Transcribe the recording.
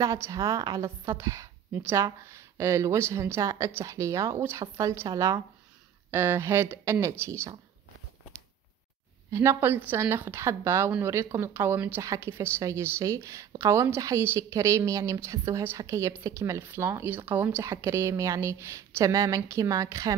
وزعتها على السطح نتاع الوجه نتاع التحلية وتحصلت على هاد النتيجة. هنا قلت ناخذ حبه ونوريكم القوام نتاعها كيفاش يجي. القوام نتاعها يجي كريمي، يعني ما تحسوهاش هكا يابسة كيما ال flan، يجي القوام نتاعها كريمي يعني تماما كيما كريم.